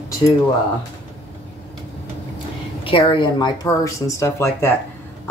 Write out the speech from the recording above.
to carry in my purse and stuff like that.